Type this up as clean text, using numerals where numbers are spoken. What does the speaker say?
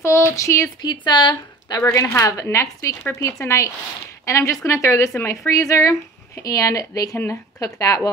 Full cheese pizza that we're gonna have next week for pizza night. And I'm just gonna throw this in my freezer and they can cook that while